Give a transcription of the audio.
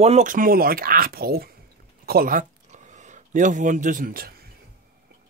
One looks more like apple colour, the other one doesn't.